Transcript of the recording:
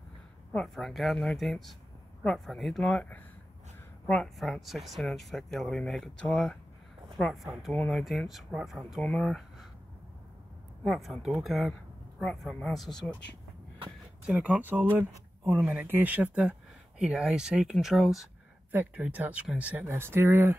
Right front guard no dents, right front headlight, right front 16-inch factory alloy maggot tyre, right front door no dents, right front door mirror, right front door card, right front master switch, center console lid, automatic gear shifter, heater AC controls, factory touchscreen sat-nav stereo.